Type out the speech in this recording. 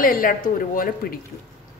എല്ലായിടത്തും ഒരുപോലെ പിടിക്കും.